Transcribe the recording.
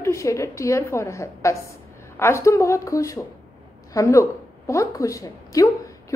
To shed a tear for us. आज तुम बहुत खुश हो, हम लोग बहुत खुश हैं। क्यों?